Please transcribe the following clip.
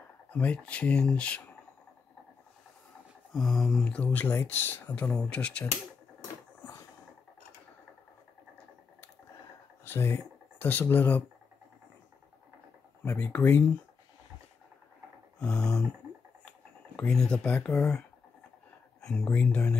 I might change those lights. I don't know just yet. See, this will lit up maybe green, and green at the back there, and green down.